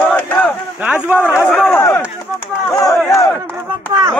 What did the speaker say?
Rajubabu, Rajubabu.